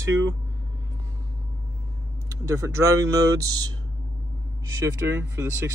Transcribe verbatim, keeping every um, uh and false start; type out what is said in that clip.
Two different driving modes, shifter for the six.